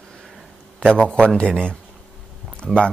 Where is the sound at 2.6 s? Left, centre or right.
Centre.